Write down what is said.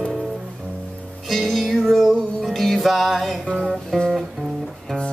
Hero divine.